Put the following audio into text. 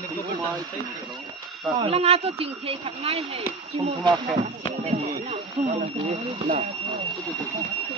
Langa chu ching thei khat ngai hei.